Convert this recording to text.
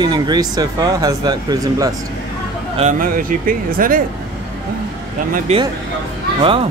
In Greece so far has that Cruis'n Blast. MotoGP, is that it? That might be it. Well,